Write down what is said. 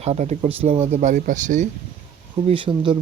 হাঁটাহাঁটি করছিলাম আমাদের বাড়ির পাশেই। খুবই সুন্দর।